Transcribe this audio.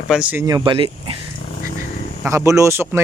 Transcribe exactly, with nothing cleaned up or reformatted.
Pansin nyo, bali. Nakabulusok na.